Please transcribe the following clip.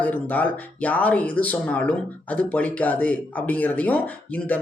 இருந்தால் யார் எது சொன்னாலும் அது பலிக்காது அப்படிங்கிறதையும் இந்த.